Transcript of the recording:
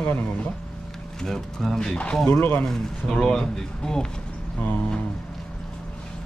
가는 건가? 네, 그런 사람도 있고 놀러 가는 놀러 가는 사람도 있고. 어.